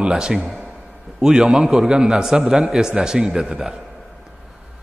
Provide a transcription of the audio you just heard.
Yomonlashing, u yomon ko'rgan narsa bilan eslashing dedilar.